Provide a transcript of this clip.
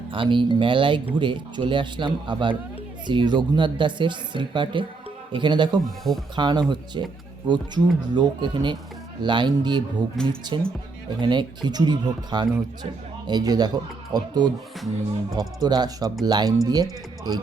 আমি মেলায় ঘুরে চলে আসলাম আবার শ্রী রঘুনাথ দাসের শ্রীপাটে। এখানে দেখো ভোগ খাওয়ানো হচ্ছে, প্রচুর লোক এখানে লাইন দিয়ে ভোগ নিচ্ছেন। এখানে খিচুড়ি ভোগ খাওয়ানো হচ্ছে। এই যে দেখো কত ভক্তরা সব লাইন দিয়ে এই।